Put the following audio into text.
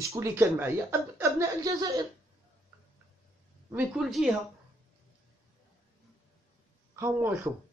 شكون اللي كان معايا؟ أبناء الجزائر من كل جهة. هاو لكم.